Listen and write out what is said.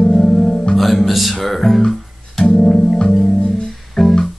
I miss her.